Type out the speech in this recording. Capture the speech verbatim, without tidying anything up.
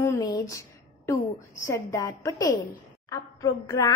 Homage to Sardar Patel. A program.